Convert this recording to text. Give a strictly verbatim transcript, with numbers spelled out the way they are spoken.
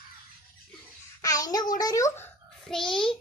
അതിന്റെ കൂടെ ഒരു ഫ്രീ.